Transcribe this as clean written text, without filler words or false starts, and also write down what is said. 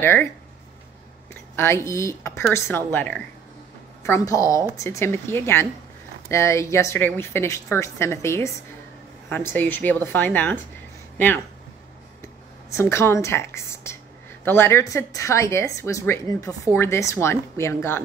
Letter, i.e. a personal letter from Paul to Timothy again. Yesterday we finished 1 Timothy's, so you should be able to find that. Now, some context. The letter to Titus was written before this one. We haven't gotten